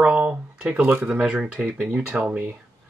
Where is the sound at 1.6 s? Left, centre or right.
Right.